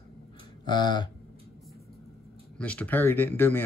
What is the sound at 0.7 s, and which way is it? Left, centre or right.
Speech, centre.